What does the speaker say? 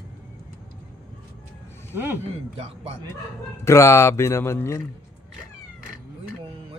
Jackpot. Grabe naman yan. Uy, mong.